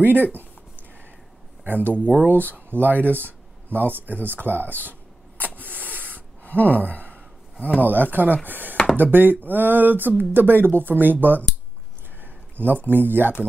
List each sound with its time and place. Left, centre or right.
0.0 s speech: right
1.6 s speech: right
6.0 s gasp: left
7.8 s speech: right
12.2 s a sound: right
12.8 s speech: right